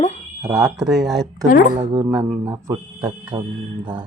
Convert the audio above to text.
ರಾತ್ರಿ ಆಯ್ತು ಮಲಗು ನನ್ನ ಪುಟ್ಟ ಕಂದ.